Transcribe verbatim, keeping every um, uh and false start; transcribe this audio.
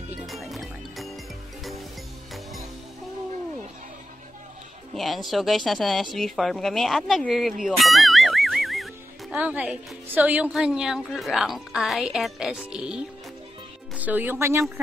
Din yung kanyang ano. Oh. Yan. So guys, nasa S B Farm kami at nagre-review ako ng bike. Okay. So yung kanyang crank ay F S A. So yung kanyang